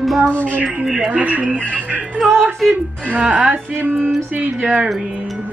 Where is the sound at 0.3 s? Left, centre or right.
Left.